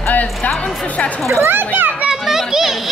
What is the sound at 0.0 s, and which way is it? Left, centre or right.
Music, left.